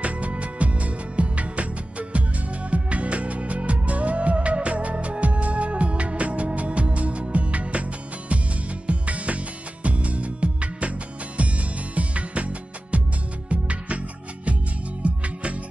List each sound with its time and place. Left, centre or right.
0.0 s music: right